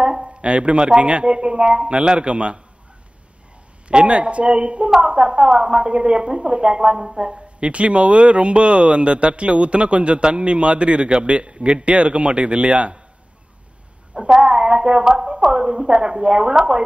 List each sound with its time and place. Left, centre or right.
0.0 s speech: right
3.9 s speech: right
14.1 s speech: centre